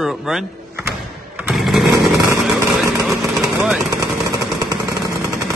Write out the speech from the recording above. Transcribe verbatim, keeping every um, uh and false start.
Up, Ren. There you go, she's away.